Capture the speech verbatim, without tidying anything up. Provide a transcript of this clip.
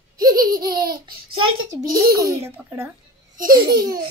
चल चाची, बिल्ली को वीडियो पकड़ो।